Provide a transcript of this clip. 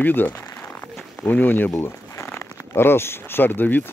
Давида у него не было. А раз царь Давид.